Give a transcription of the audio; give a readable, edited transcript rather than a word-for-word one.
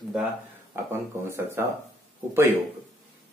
सुद्धा आपण कंसाचा उपयोग.